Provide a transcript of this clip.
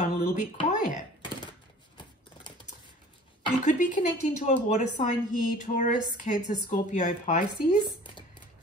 A little bit quiet. You could be connecting to a water sign here, Taurus, Cancer, Scorpio, Pisces.